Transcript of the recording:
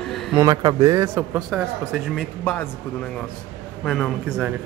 Mão na cabeça, o processo, procedimento básico do negócio. Mas não, não quiseram.